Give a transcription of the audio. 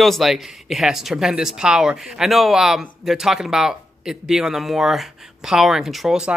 Feels like it has tremendous power. I know they're talking about it being on the more power and control side.